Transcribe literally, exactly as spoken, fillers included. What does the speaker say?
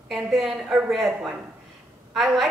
And then a red one. I like